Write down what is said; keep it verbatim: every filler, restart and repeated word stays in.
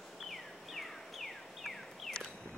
(no speech)